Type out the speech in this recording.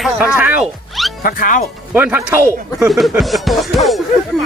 ผักเท้า ผักเท้า เปิ้นผักเท่า